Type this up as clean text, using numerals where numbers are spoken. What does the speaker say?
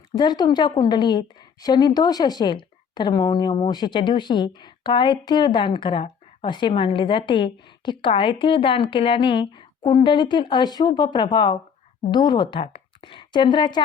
जर तुमच्या कुंडलीत शनिदोष असेल तर मौनी अमावस्येच्या दिवशी काळे तीळ दान करा. असे मानले जाते की काळे तीळ दान केल्याने कुंडलीतील अशुभ प्रभाव दूर होतात. चंद्राच्या.